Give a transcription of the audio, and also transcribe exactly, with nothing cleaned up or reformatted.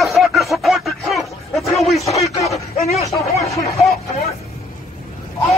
Motherfuckers support the troops until we speak up and use the voice we fought for.